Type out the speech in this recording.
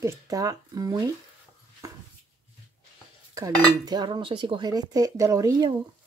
Que está muy caliente. Ahora no sé si coger este de la orilla o...